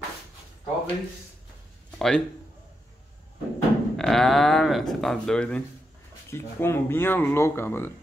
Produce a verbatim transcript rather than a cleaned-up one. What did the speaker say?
Talvez. Olha aí. Ah, meu, você tá doido, hein? Que combinha louca, rapaziada.